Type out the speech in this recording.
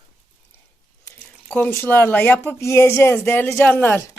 Komşularla yapıp yiyeceğiz değerli canlar.